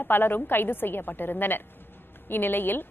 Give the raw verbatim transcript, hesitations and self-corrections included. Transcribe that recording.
பலரும் கைது செய்யப்பட்டிருந்தனர். இந்நிலையில்.